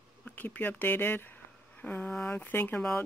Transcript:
I'll keep you updated. I'm thinking about